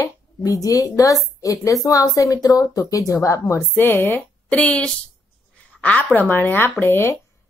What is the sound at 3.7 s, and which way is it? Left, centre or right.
A woman's voice, left.